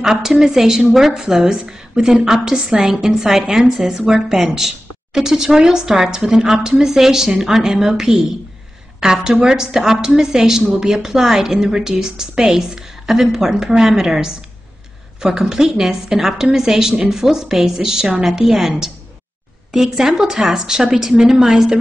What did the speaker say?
Optimization workflows within optiSLang inside ANSYS Workbench. The tutorial starts with an optimization on MOP. Afterwards, the optimization will be applied in the reduced space of important parameters. For completeness, an optimization in full space is shown at the end. The example task shall be to minimize the